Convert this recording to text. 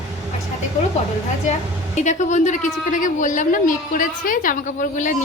আর সাথে করবো পটল ভাজা। এই দেখো বন্ধুরা, কিছুক্ষণ আগে বললাম না মেঘ করেছে, জামা কাপড়গুলো।